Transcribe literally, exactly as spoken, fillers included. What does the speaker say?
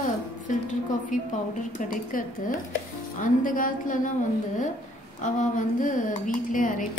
Filter coffee powder கிடைக்கிறது. அந்த காலத்துலலாம் வந்து அவள் வந்து வீட்டிலே அரை.